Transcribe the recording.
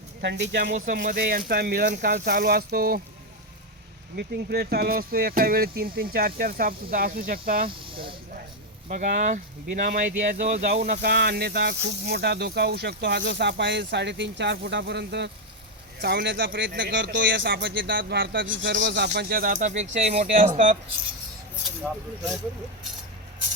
थंडीच्या मोसममध्ये यांचा मिळनकाल चालू असतो, मीटिंग पिरियड चालू असतो. एका वेळी तीन तीन चार चार साप सुद्धा असू शकता. बघा, बिना माहिती याजवळ जाऊ नका, अन्यथा खूप मोठा धोका होऊ शकतो. हा जो साप आहे 3.5-4 फुटापर्यंत चावण्याचा प्रयत्न करतो. या सापाचे दात भारतातील सर्व सापांच्या दातापेक्षाही मोठे असतात.